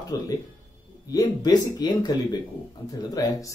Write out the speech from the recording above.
ಅಲ್ಲಿ ಏನ್ ಬೇಸಿಕ್ ಏನ್ ಕಲಿಬೇಕು ಅಂತ ಹೇಳಿದ್ರೆ,